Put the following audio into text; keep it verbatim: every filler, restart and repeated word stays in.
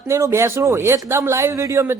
નું બેસણું એકદમ live video.